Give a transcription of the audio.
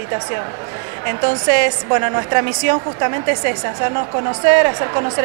Entonces, bueno, nuestra misión justamente es esa, hacernos conocer, hacer conocer.